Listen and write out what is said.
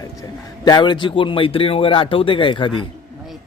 त्यावेळची कोण मैत्रीण वगैरे आठवते का एखादी?